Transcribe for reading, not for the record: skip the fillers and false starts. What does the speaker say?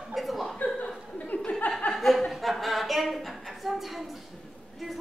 It's a lot. And sometimes there's